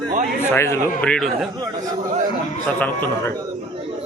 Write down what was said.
సైజులు బ్రీడ్ ఉంది. సార్ కనుక్కుందాం రేట్.